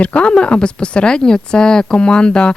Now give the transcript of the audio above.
Зірками, а безпосередньо це команда.